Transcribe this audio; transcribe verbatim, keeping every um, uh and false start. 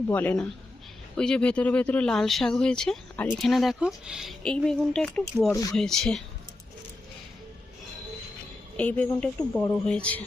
বলে না। ওই যে ভেতরে ভেতরে লাল শাক হয়েছে। আর এখানে দেখো এই বেগুনটা একটু বড় হয়েছে, এই বেগুনটা একটু বড় হয়েছে।